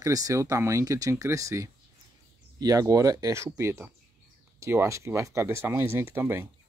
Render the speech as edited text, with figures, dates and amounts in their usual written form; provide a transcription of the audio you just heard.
Cresceu o tamanho que ele tinha que crescer. E agora é chupeta, que eu acho que vai ficar desse tamanhozinho aqui também.